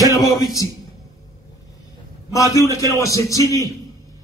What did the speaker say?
Kena vakaviti. Maciu na kena wase 10,